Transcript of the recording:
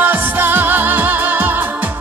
Sta.